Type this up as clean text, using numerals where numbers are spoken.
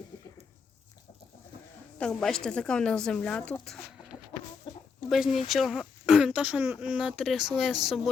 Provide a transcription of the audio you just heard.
Так, бачите, така в них земля тут. Без нічого. То, що натрясли з собою.